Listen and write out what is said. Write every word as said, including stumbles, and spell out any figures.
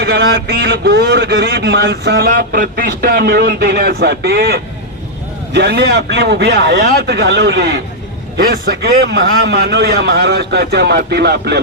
गळातील गोर गरीब माणसाला प्रतिष्ठा मिळवून देण्यासाठी ज्यांनी आपली उभी हयात घालवली, हे सगळे महामानव या महाराष्ट्राच्या मातीला आपल्याला.